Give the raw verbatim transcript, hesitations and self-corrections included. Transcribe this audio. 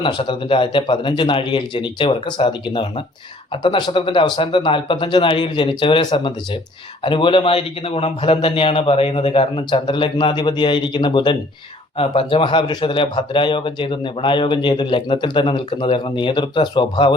നക്ഷത്രത്തിന്റെ ആദ്യത്തെ പതിനഞ്ച് നാഴികയിൽ ജനിച്ചവർക്ക് സാധിക്കുന്നതാണ്. അത്ത നക്ഷത്രത്തിന്റെ അവസാനത്തെ നാൽപ്പത്തഞ്ച് നാഴികയിൽ ജനിച്ചവരെ സംബന്ധിച്ച് അനുകൂലമായിരിക്കുന്ന ഗുണം ഫലം തന്നെയാണ് പറയുന്നത്. കാരണം ചന്ദ്രലഗ്നാധിപതിയായിരിക്കുന്ന ബുധൻ പഞ്ചമഹാപുരുഷത്തിലെ ഭദ്രായോഗം ചെയ്തു നിപുണായോഗം ചെയ്തു ലഗ്നത്തിൽ തന്നെ നിൽക്കുന്നത് കാരണം നേതൃത്വ സ്വഭാവം.